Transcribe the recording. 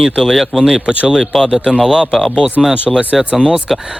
Як вони почали падати на лапи або зменшилася яйценоска,